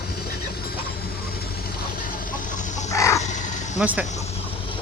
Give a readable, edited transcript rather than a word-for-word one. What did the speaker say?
मस्त आहे.